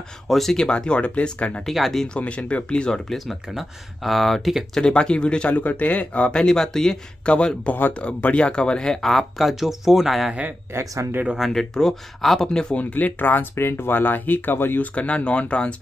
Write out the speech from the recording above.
और उसी के बाद ही ऑर्डर प्लेस करना, ठीक है। आधी इन्फॉर्मेशन पे please order place मत करना, ठीक है। चलिए बाकी वीडियो चालू करते हैं। पहली बात तो ये कवर बहुत बढ़िया कवर है। आपका जो फ़ोन आया है X100 और 100 Pro, आप अपने फ़ोन के लिए ट्रांसपेरेंट वाला ही कवर यूज़ करना, नॉन ट्रांसपेरेंट।